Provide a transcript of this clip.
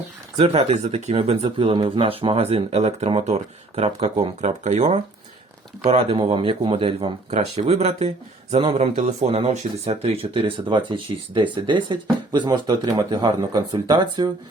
Звертайтесь за такими бензопилами в наш магазин elektromotor.com.ua. Порадимо вам, яку модель вам краще вибрати. За номером телефона 063 426 10 10 ви зможете отримати гарну консультацію.